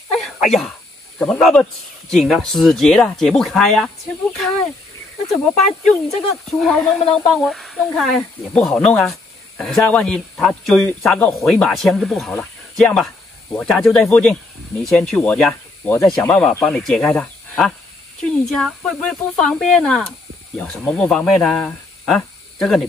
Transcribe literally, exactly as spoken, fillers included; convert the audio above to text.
哎呀，哎呀，怎么那么紧呢？死结了，解不开呀、啊！解不开，那怎么办？用你这个锄头能不能帮我弄开？也不好弄啊。等一下，万一他追杀个回马枪就不好了。这样吧，我家就在附近，你先去我家，我再想办法帮你解开它啊。去你家会不会不方便啊？有什么不方便的啊？这个你。